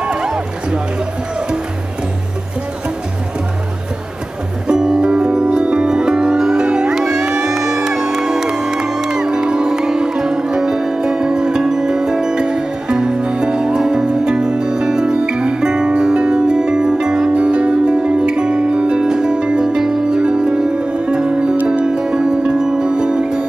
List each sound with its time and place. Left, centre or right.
0.0 s music: centre
4.6 s music: centre